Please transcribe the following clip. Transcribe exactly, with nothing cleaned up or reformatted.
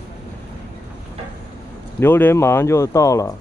榴莲马上就到了。